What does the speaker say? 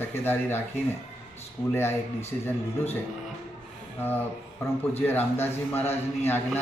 તકેદારી રાખીને સ્કૂલે આ એક ડિસિઝન લીધું છે. પરમ પૂજ્ય રામદાસજી મહારાજની આજ્ઞા.